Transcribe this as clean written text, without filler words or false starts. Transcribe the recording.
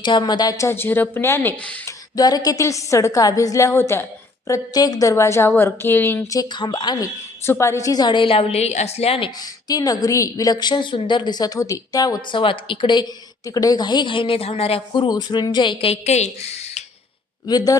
मदाच्या झिरपण्याने द्वारकेतील सडका भिजल्या होत्या. प्रत्येक दरवाजावर केळींचे खांब आणि सुपारीची झाडे लावली असल्याने ती नगरी विलक्षण सुंदर दिसत होती. त्या उत्सवात इकडे तिकडे घाईघाईने धावणाऱ्या कुरु, सृंजय, कैकेय, विदर्भ.